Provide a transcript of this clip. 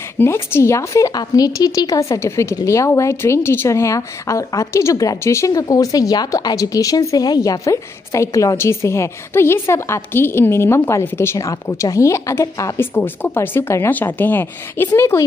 Next, या फिर आपने टीटी का सर्टिफिकेट लिया हुआ है, ट्रेन टीचर हैं आप, और आपकी जो ग्रेजुएशन का कोर्स है या तो एजुकेशन से है या फिर साइकोलॉजी से है। तो ये सब आपकी in minimum qualification आपको चाहिए अगर आप इस कोर्स को परस्यू करना चाहते हैं। इसमें कोई